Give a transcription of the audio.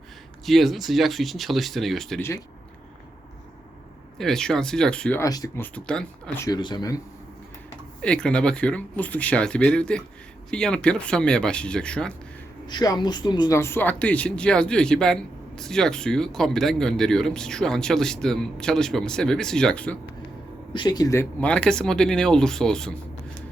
Cihazın sıcak su için çalıştığını gösterecek. Evet, şu an sıcak suyu açtık musluktan. Açıyoruz hemen. Ekrana bakıyorum. Musluk işareti belirdi. Ve yanıp yanıp sönmeye başlayacak şu an. Şu an musluğumuzdan su aktığı için cihaz diyor ki ben sıcak suyu kombiden gönderiyorum. Şu an çalışmamın sebebi sıcak su. Bu şekilde markası modeli ne olursa olsun.